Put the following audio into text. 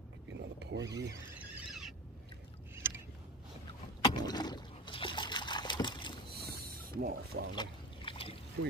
Could be another porgy. Small flounder. Four.